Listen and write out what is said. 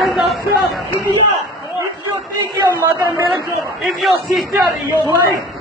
Idiot! If you drink your mother milk, if your sister, your wife.